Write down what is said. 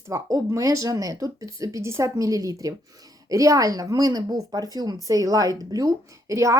Обмежене, тут 50 мл. Реально, в мене був парфюм цей Light Blue. Реально.